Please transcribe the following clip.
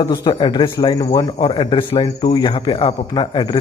दोस्तों address line 1 और address line 2, यहाँ पे आप अपना एड्रेस